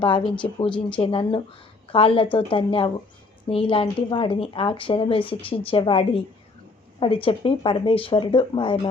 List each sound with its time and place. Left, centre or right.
0.3 s speech: left